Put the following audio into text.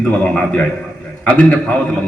ഹിന്ദുമതമാണ് ആദ്യമായിട്ട്. അതിന്റെ ഭാവത്തിലൊന്ന്.